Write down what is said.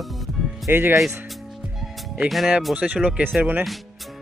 এই যে গাইস, এইখানে বসেছিল কেসের বনে।